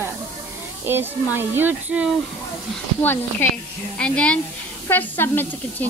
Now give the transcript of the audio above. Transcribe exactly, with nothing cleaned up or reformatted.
Is my YouTube one, okay, and then press submit to continue.